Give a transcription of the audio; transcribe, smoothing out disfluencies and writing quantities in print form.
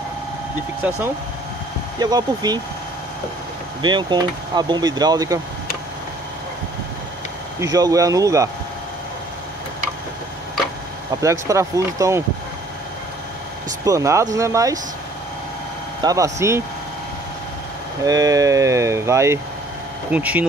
De fixação. E agora por fim, venho com a bomba hidráulica e jogo ela no lugar. Apesar que os parafusos estão espanados, né? Mas tava assim, vai continuar.